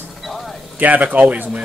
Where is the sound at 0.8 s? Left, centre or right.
Right.